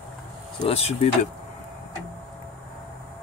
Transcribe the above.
So that should be the